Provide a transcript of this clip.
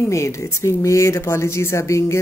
Made. It's being made, apologies are being given.